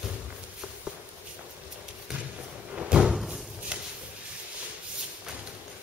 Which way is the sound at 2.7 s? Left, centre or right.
Centre.